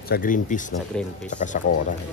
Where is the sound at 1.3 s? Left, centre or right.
Left.